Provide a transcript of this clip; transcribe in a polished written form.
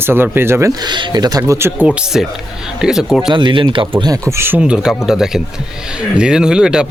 সালোয়ার পেয়ে যাবেন। এটা থাকবে হচ্ছে কোট সেট, ঠিক আছে? কোট না, লিলেন কাপড়। হ্যাঁ, খুব সুন্দর কাপড়টা দেখেন, লিলেন হলেও এটা।